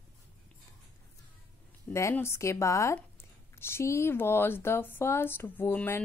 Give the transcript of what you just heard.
Then उसके बाद she was the first woman.